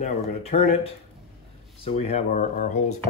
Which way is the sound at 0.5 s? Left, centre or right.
Centre.